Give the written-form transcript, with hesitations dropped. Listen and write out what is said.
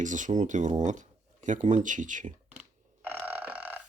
Засунути в рот, як у Манчічі.